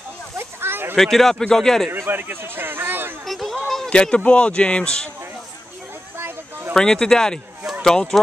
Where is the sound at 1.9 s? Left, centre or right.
Right.